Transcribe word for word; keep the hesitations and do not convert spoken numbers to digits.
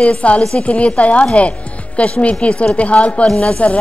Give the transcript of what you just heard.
सालिसी के लिए तैयार है। कश्मीर की सूरत हाल पर नजर।